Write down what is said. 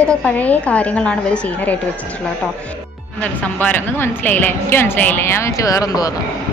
പഴയ കാര്യങ്ങളാണ് ഇവർ സീനറിയായിട്ട് വെച്ചിട്ടുള്ളത് കേട്ടോ. എന്താണ് സംഭാരം? നിങ്ങൾക്ക് മനസ്സിലായില്ലേ? എനിക്ക് മനസ്സിലായില്ലേ? ഞാൻ വെച്ച് വേറെന്തോ തോന്നുന്നു.